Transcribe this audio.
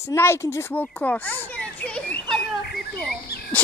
Now you can just walk across. I'm going to choose the colour of the door.